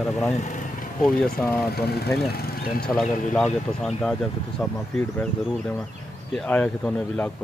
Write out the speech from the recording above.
بݨائے، او وی اساں تہانوں ݙکھائینے۔ تے انشاءاللہ اگر ولاگ پسند آ جائے تو تساں اپݨا فیڈ بیک ضرور ݙیوݨا کہ آیا کہ تہانوں ولاگ۔